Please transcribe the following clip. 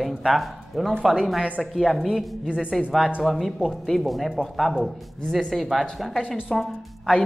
Tá? Eu não falei, mas essa aqui é a Mi 16 watts, ou a Mi Portable, né? Portable 16 watts, que é uma caixinha de som aí.